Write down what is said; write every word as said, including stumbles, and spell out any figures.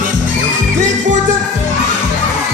Dit wordt de...